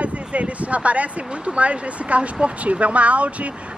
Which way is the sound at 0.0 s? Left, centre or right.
Right.